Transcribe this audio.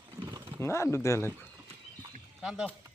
না, দেয়া লাগবে। টান দাও।